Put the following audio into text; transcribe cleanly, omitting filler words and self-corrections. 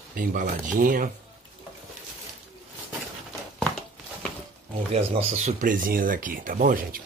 Bem embaladinha. Vamos ver as nossas surpresinhas aqui, tá bom, gente?